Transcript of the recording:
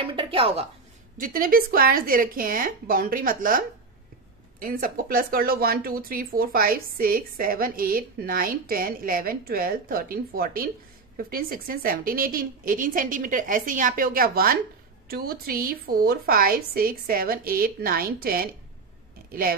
Perimeter क्या होगा, जितने भी स्क्वायर्स दे रखे हैं बाउंड्री मतलब इन सबको प्लस कर लो, 1 2 3 4 5 6 7 8 9 10 11 12 13 14 15 16 17 18, 18 सेंटीमीटर। ऐसे यहाँ पे हो गया 1 2 3 4 5 6 7 8 9 10 11।